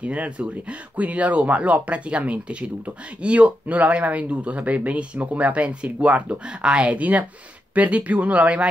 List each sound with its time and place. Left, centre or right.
0.0 s speech: right